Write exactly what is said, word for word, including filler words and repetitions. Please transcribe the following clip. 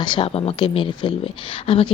সাপ আমাকে মেরে ফেলবে, আমাকে।